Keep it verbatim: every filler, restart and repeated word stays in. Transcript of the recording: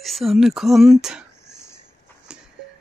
Die Sonne kommt.